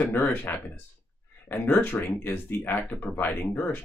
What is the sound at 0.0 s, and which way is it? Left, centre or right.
Speech, left.